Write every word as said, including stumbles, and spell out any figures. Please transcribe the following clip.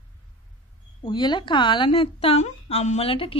උයලා කාලා නැත්තම් අම්මලට.